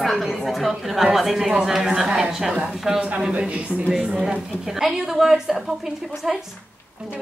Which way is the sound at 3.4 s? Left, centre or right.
Right.